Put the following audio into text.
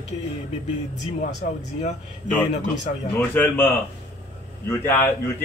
Bebe 10 mwa sa ou di an, nan komisarya? Non sèlman yo te.